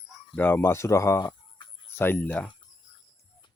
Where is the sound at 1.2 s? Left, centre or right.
Left.